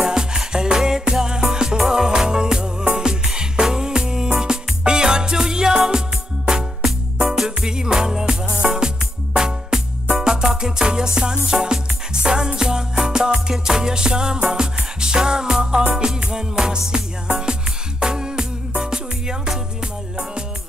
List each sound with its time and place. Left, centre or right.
0.1 s music: centre